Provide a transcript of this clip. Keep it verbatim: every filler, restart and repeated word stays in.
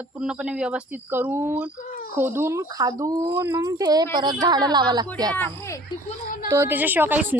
पूर्णपणे व्यवस्थित करून, खोदून खादून मग ते परत झाडं लावा लागते आता. तो त्याच्याशिवाय काहीच नाही.